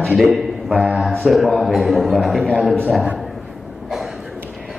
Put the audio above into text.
Chỉ định và sơ qua về một vài cái ca lâm sàng.